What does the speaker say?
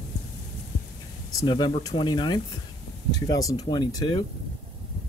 It's November 29th, 2022.